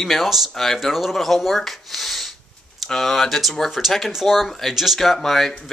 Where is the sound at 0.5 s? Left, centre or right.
Centre.